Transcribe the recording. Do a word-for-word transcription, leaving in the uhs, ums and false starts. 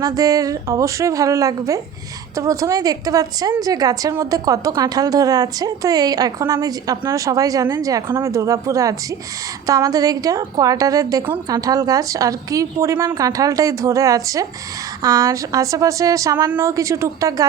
আপনাদের অবশ্যই ভালো লাগবে। তো প্রথমেই দেখতে পাচ্ছেন যে গাছের মধ্যে কত কাঁঠাল ধরে আছে। তো এই এখন আমি, আপনারা সবাই জানেন যে এখন আমি দুর্গাপুরে আছি। তো আমাদের এইটা কোয়ার্টারের দেখুন কাঁঠাল গাছ, আর কি পরিমাণ কাঁঠালটাই ধরে আছে। আর আশেপাশে সামান্য কিছু টুকটাক গাছ।